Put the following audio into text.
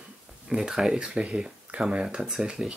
Eine Dreiecksfläche kann man ja tatsächlich